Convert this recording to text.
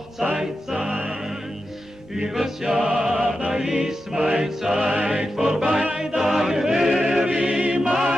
Hochzeit sein. Übers Jahr, da ist meine Zeit vorbei, da gehör ich.